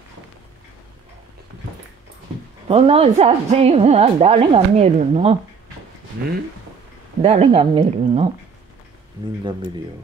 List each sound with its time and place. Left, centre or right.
2.7 s a woman's voice: centre
7.2 s a woman's voice: centre